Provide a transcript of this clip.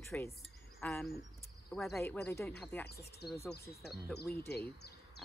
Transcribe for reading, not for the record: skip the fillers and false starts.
Countries where they don't have the access to the resources that we do.